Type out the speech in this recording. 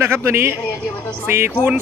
นะครับตัวนี้4คูณ